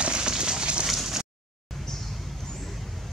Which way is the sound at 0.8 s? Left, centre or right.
Centre.